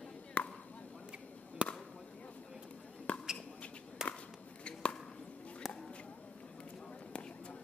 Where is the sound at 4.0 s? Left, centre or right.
Centre.